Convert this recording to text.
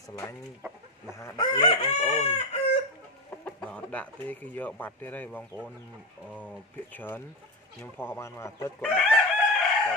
ស្រឡាញ់លះដាក់លេខបងប្អូនបើអត់ដាក់ទេគឺយកបាត់ទៀតហើយបងប្អូន។ ភាគច្រើនខ្ញុំផុសបានមួយអាទិត្យគាត់ដាក់។